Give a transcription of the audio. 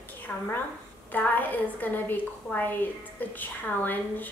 Camera. That is gonna be quite a challenge.